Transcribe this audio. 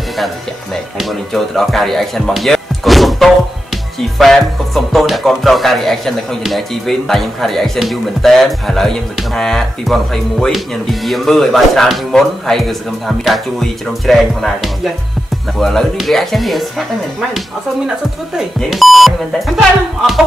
ការត្រជាក់ភ្នែកហើយមុននឹងចូលទៅដល់ការ reaction របស់យើងក៏សូមទោស G Fam ក៏សូមទោសអ្នកគាំទ្រការ reaction នៅក្នុង channel G Win តែខ្ញុំខា reaction យូរមែនតើហើយឥឡូវខ្ញុំសង្ឃឹមថា2021ខ្ញុំព្យាយាមមើលឲ្យបានច្រើនជាងមុនហើយក៏សង្ឃឹមថាមានការជួយជ្រោមជ្រែងផងដែរចឹងព្រោះឥឡូវនេះ reaction វាស្ងាត់ហ្នឹងមែន មែនអត់សូវមានអ្នកសូវធ្វើទេ និយាយមែនទេ មែនតើអត់។